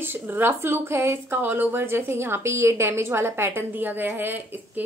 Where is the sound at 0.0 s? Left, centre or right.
Right.